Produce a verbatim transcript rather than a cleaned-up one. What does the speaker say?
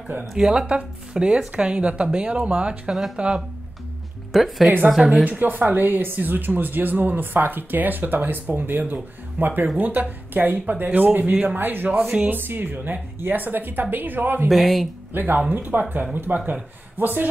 Bacana. E ela tá fresca ainda, tá bem aromática, né? Tá perfeita. É exatamente o que eu falei esses últimos dias no, no FAQcast, que eu tava respondendo uma pergunta, que a I P A deve ser a Eu ouvi. Bebida mais jovem Sim. possível, né? E essa daqui tá bem jovem, Bem. Né? Legal, muito bacana, muito bacana. Você já